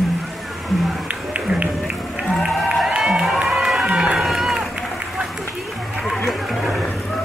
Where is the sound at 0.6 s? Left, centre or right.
Centre.